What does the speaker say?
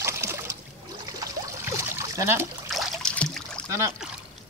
Stand up. Stand up.